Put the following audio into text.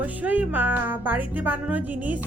অবশ্যই বাড়িতে বানানো জিনিস।